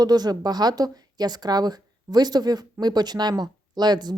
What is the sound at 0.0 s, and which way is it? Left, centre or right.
A woman's voice, right.